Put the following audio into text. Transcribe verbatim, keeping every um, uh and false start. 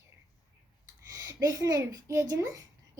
Besinlerimiz ilacımız.